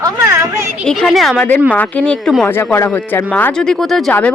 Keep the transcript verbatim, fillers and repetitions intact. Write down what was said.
এখানে আমাদের মাকে নিয়ে একটু মজা করা হচ্ছে, আর মা যদি কোথাও যাবে।